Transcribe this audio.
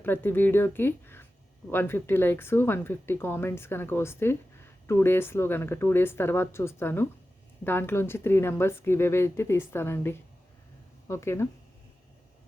ప్రతి వీడియోకి 150 likes, 150 comments కనుక వస్తే 2 డేస్లో కనుక, 2 డేస్ తర్వాత చూస్తాను. దాంట్లోంచి 3 numbers give away అయితే తీస్తానండి. ఓకేనా?